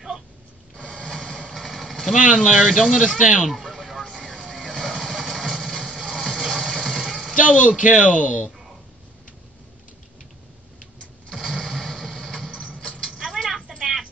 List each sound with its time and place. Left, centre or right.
1.0 s a sound: centre
1.5 s vehicle: centre
2.8 s a man's voice: centre
3.4 s a sound: centre
4.1 s vehicle: centre
5.9 s music: centre
6.3 s vehicle: centre
7.4 s a man's voice: right
11.6 s vehicle: centre
13.4 s a sound: centre